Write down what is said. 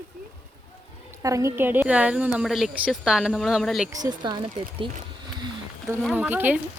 ഇറങ്ങിക്കേടി. ഇതായിരുന്നു നമ്മുടെ ലക്ഷ്യസ്ഥാനം. നമ്മൾ നമ്മുടെ ലക്ഷ്യസ്ഥാനത്തെത്തി. ഇതൊന്ന് നോക്കിക്കേ.